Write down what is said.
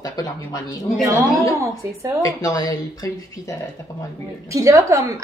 T'as pas de la même manière. Non, c'est ça. Fait que non, le premier pipi, t'as pas mal weird, là. Puis là, comme.